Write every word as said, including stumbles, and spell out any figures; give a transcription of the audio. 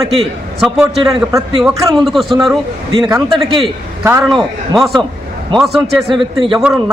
Support చేయడానికి ప్రతి ఒక్కరు ముందుకు వస్తున్నారు. దీనికి అంతటికీ కారణం మోసం. మోసం చేసిన వ్యక్తిని ఎవరు.